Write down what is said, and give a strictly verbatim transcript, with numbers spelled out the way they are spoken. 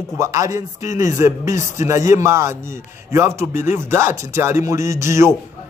Kuba Alien Skin is a beast, naye maanyi. You have to believe that nti ali mu liigi yo.